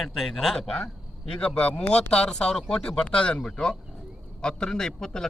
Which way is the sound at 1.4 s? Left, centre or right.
Left.